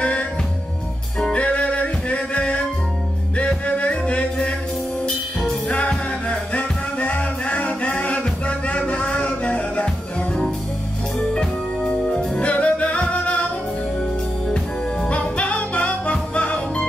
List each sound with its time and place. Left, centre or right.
0.0 s music: left
5.7 s music: left
12.4 s music: left
14.5 s music: centre
15.1 s music: left